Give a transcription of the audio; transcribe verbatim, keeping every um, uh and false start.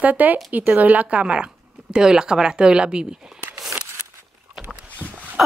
Y te doy la cámara. Te doy la cámara, te doy la B B.